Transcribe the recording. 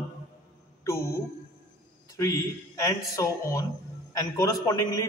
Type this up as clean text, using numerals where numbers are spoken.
2, 3 and so on, and correspondingly